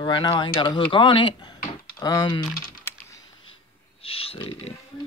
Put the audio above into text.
Right now I ain't got a hook on it. Let's see.